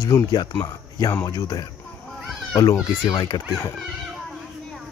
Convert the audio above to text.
भी उनकी आत्मा यहाँ मौजूद है और लोगों की सेवाएं करती हैं।